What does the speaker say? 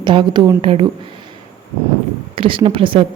తాగుతూ ఉంటాడు. కృష్ణప్రసాద్.